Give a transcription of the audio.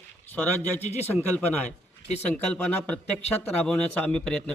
स्वराज्याची जी संकल्पना आहे ती संकल्पना प्रत्यक्षात राबवण्याचा आम्ही प्रयत्न.